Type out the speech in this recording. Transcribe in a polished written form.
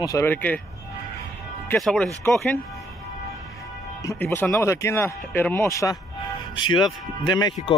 Vamos a ver qué sabores escogen. Y pues andamos aquí en la hermosa Ciudad de México.